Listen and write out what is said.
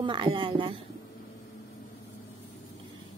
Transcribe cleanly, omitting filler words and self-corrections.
Maalala.